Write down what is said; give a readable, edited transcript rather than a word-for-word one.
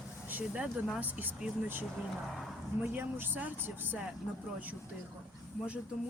Що йде до нас із півночі війна. В моєму ж серці все напрочуд тихо. Може, тому.